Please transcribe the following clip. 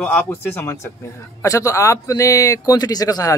तो आप उससे समझ सकते हैं। अच्छा, तो आपने कौन से टीचर का सहारा?